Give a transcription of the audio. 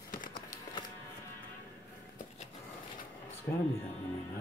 It's got to be that one.